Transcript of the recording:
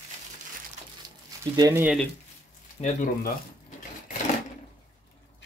Bir deneyelim. Ne durumda?